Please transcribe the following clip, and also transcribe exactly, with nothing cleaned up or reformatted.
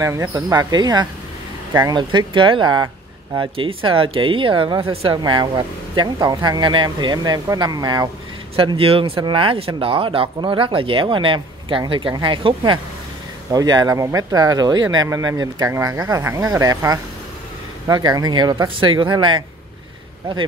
Em nhắc tỉnh ba ký ha. Cần được thiết kế là à, chỉ chỉ nó sẽ sơn màu và trắng toàn thân anh em. Thì em em có năm màu: xanh dương, xanh lá và xanh đỏ. Đọt của nó rất là dẻo anh em. Cần thì cần hai khúc nha. Độ dài là một mét rưỡi anh em. Anh em nhìn cần là rất là thẳng, rất là đẹp ha. Nó cần thương hiệu là Taxi của Thái Lan. Đó thì.